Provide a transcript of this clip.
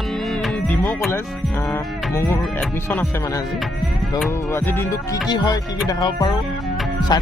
Demow college, মোৰ admission আছে মানে আজি। তো আজিৰ দিনটো কি কি হয়, কি কি দেখাব পাৰোঁ চাই।